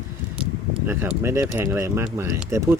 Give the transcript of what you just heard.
นะครับ ไม่ได้แพงอะไรมากมาย แต่พูด